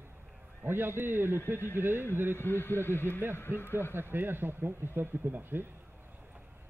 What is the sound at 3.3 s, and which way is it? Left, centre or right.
Speech, left.